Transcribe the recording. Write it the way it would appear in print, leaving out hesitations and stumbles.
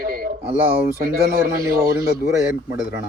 ಅಲ್ಲ, ಅವ್ರು ಸಂಜನ್ ಅವ್ರನ್ನ ನೀವು ಅವರಿಂದ ದೂರ ಏನಕ್ಕೆ ಮಾಡಿದ್ರಣ್ಣ?